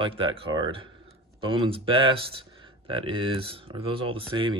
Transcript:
Like that card. Bowman's Best. That is, are those all the same?